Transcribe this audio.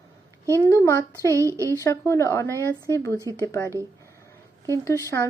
হিন্দু মাত্রেই এই সকল অনায়াসে বুঝিতে পারে, কিন্তু।